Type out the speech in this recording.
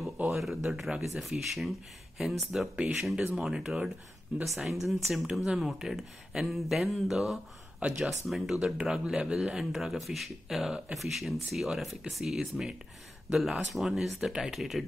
Or the drug is efficient. Hence, the patient is monitored, the signs and symptoms are noted, and then the adjustment to the drug level and drug efficiency or efficacy is made. The last one is the titrated.